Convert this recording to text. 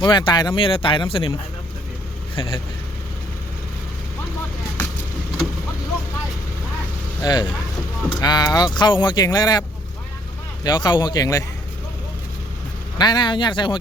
บ่แม่นตายน้ำมีดแล้วตายน้ำสนิม เออ เอาเข้าหัวเก่งเลยนะครับ เดี๋ยวเข้าหัวเก่งเลย นายนายเอาญาติใส่หัว